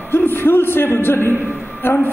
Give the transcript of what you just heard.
जुन fuel save हुन्छ नि, around.